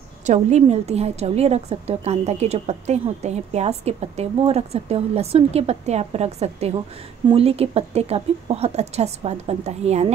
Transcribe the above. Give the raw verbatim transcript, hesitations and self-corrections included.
चौली मिलती है, चौली रख सकते हो। कांदा के जो पत्ते होते हैं, प्याज के पत्ते, वो रख सकते हो। लहसुन के पत्ते आप रख सकते हो। मूली के पत्ते का भी बहुत अच्छा स्वाद बनता है। यानी।